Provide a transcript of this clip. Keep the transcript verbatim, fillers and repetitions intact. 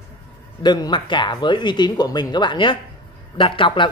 Đừng mặc cả với uy tín của mình các bạn nhé. Đặt cọc là.